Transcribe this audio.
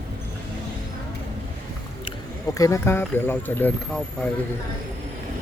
โอเคนะครับ เดี๋ยวเราจะเดินเข้าไป